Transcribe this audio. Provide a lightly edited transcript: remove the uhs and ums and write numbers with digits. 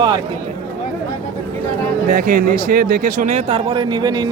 আর কি। দেখেন, এসে দেখে শুনে তারপরে নেবেন।